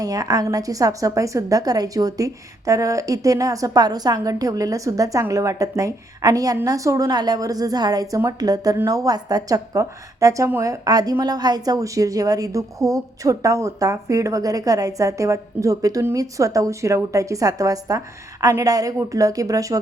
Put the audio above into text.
आहे, अंगणाची साफसफाईसुद्धा करायची होती. तर इथे ना असं पारोस अंगण ठेवलेलं सुद्धा चांगलं वाटत नाही. आणि यांना सोडून आल्यावर जर झाडायचं म्हटलं तर 9 वाजता चक्क. त्याच्यामुळे आधी मला व्हायचा उशीर, जेव्हा रिदू खूप छोटा होता, फीड वगैरे करायचा, तेव्हा झोपेतून मीच स्वतः उशिरा उठायची 7 वाजता आणि डायरेक्ट उठलं की ब्रश.